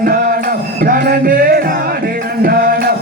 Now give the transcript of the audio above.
நானம் தனனே நானே நன்னானம்.